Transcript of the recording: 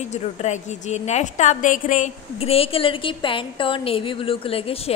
जरूर ट्राई कीजिए। नेक्स्ट आप देख रहे ग्रे कलर की पैंट और navy blue colour के शर्ट।